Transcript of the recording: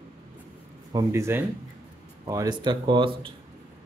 Home design और इसका cost.